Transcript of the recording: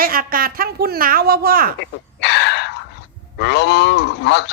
อากาศทั้งพุ่นหนาววะพ่อ ลมมา